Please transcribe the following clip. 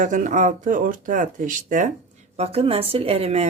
Ocağın altı orta ateşte. Bakın nasıl erimeye.